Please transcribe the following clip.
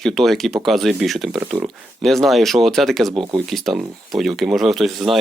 Того, який показує більшу температуру. Не знаю, що це таке збоку, якісь там поділки. Можливо, хтось знає.